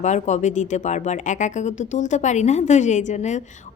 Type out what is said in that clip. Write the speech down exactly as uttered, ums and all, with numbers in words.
আবার কবে দিতে পারবো, আর একা একা তো তুলতে পারি না, তো সেই জন্য।